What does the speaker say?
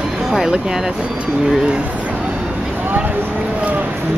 Probably looking at us like tourists.